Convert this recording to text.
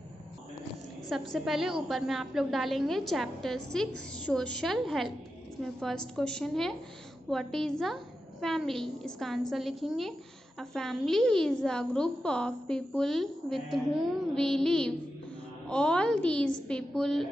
सबसे पहले ऊपर में आप लोग डालेंगे chapter 6 social help. इसमें फर्स्ट क्वेश्चन है what is a family. इसका आंसर लिखेंगे, a family is a group of people with whom we live. All these people